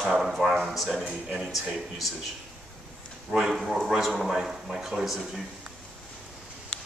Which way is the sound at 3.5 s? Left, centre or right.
Centre.